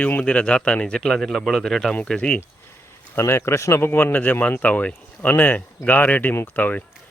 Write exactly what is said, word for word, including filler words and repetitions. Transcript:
શિવ મંદિરે જાતા નહીં, જેટલા જેટલા બળદ રેઢા મૂકે છે ઈ. અને કૃષ્ણ ભગવાનને જે માનતા હોય અને ગા રેઢી મૂકતા હોય.